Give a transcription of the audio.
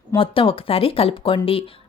మొత్తం ఒకసారి కలుపుకోండి.